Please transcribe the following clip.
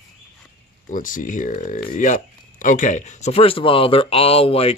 Let's see here. Yep. Okay, so first of all, they're all like